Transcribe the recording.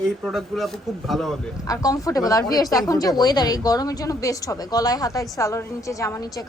এই প্রোডাক্টগুলো আপু খুব ভালো হবে। আর কমফোর্টেবল। আর অনেক ভিউয়ার্স, এখন যে ওয়েদার, এই comfortable, হ্যাঁ। গরমের জন্য বেস্ট হবে। গলায়, হাতায়, সালোয়ারের নিচে, জামা নিচে।